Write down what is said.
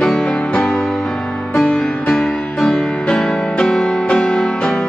(no speech)